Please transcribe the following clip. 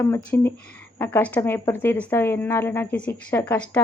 వచ్చింది. నా కష్టం ఎప్పుడు తీరుస్తావు? ఎన్నాళ్ళు నాకు ఈ శిక్ష కష్టాలు?